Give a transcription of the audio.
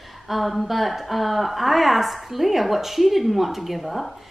But I asked Leah what she didn't want to give up.